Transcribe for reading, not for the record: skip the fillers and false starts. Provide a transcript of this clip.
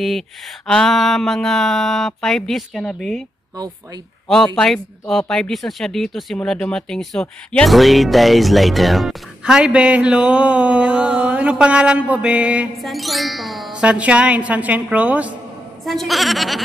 Mga 5 days ka na, be? Oh, 5. Oh, 5 days na siya dito simula dumating. So, yan. 3 days later. Hi, Be. Hello. Anong pangalan po, Be? Sunshine po. Sunshine. Sunshine Cross? Sunshine.